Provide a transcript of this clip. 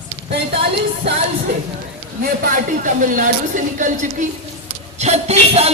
45 साल से ये पार्टी तमिलनाडु से निकल चुकी, 36 साल।